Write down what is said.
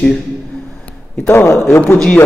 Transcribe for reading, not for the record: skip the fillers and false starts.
Então, eu podia